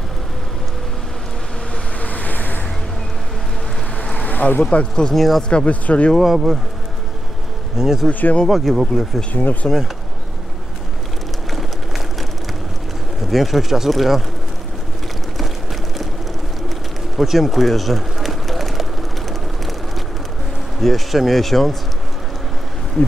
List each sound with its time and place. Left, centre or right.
2.0 s waves: left
4.0 s boat: left
4.6 s speech: centre
6.1 s speech: centre
7.7 s speech: centre
8.1 s speech: left
8.5 s speech: centre
9.3 s speech: left
11.5 s a sound: centre
13.3 s speech: centre
17.2 s a sound: centre
20.8 s speech: centre